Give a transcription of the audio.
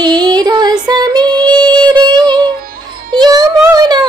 समीरे Yamuna.